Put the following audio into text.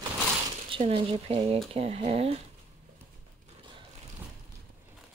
चलो जी, फिर ये क्या है?